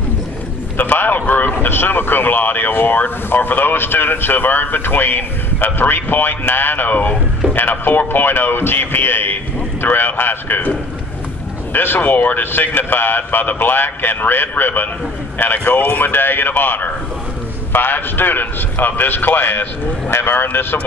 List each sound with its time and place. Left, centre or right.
0.7 s a sound: left
1.6 s speech: left
12.0 s speech: left